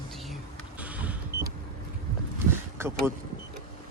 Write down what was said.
Капот.